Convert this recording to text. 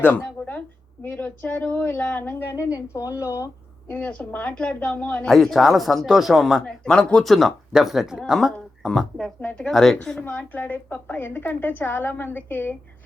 అయినా కూడా మీరు వచ్చారు ఇలా అనగానే నేను ఫోన్ లో ఇది అసలు మాట్లాడదాము అని. అయ్యో చాలా సంతోషం అమ్మా, మనం కూర్చుందాం డెఫినెట్లీ అమ్మా. అమ్మా డెఫినెట్ గా హరే కూర్చుని మాట్లాడే పప్ప, ఎందుకంటే చాలా మందికి.